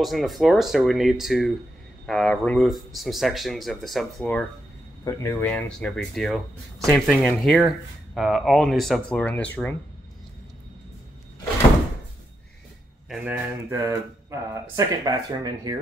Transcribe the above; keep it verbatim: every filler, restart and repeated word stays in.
Holes in the floor, so we need to uh, remove some sections of the subfloor, put new in, it's no big deal. Same thing in here, uh, all new subfloor in this room. And then the uh, second bathroom in here.